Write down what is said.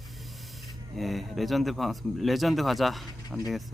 예, 레전드 가자. 안되겠어.